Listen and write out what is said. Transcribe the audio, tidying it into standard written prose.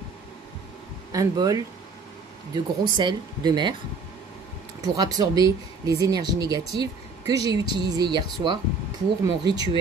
Un bol de gros sel de mer pour absorber les énergies négatives que j'ai utilisé hier soir pour mon rituel.